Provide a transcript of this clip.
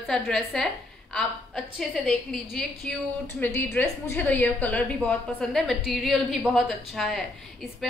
सा ड्रेस है, आप अच्छे से देख लीजिए, क्यूट मिडी ड्रेस। मुझे तो ये कलर भी बहुत पसंद है, मटेरियल भी बहुत अच्छा है। इस पे।